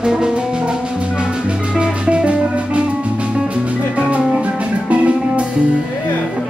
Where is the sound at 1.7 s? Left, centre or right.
Centre.